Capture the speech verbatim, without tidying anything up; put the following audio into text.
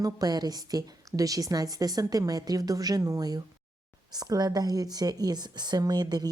Перисті до шістнадцяти сантиметрів довжиною. Складаються із семи-дев'яти.